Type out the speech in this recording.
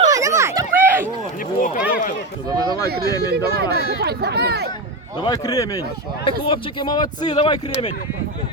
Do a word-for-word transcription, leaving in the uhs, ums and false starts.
Давай! Неплохо, давай. Давай, давай, Кремень, давай. Давай, Кремень. Хлопчики, молодцы, давай, Кремень.